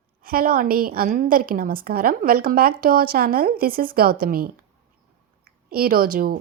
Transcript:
Hello అండి, అందరికీ నమస్కారం. Welcome back to our channel. This is Gautami. ఈరోజు